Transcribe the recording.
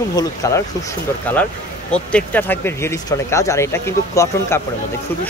হলুদ কালার, খুব সুন্দর কালার, প্রত্যেকটা থাকবে রিয়েল স্টোনের কাজ। আর এটা কিন্তু কটন কাপড়ের মধ্যে খুবই